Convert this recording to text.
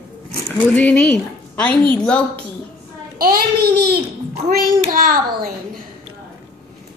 Who do you need? I need Loki. And we need Green Goblin.